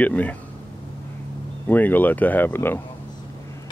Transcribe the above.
Get me. We ain't gonna let that happen though.